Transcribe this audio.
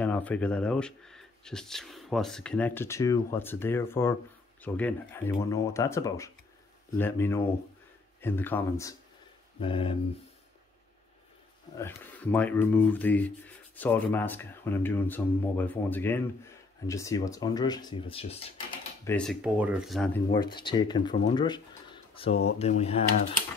Cannot figure that out. Just what's it connected to, what's it there for. So again, anyone know what that's about? Let me know in the comments. I might remove the solder mask when I'm doing some mobile phones again and just see what's under it, see if it's just basic board or if there's anything worth taking from under it. So then we have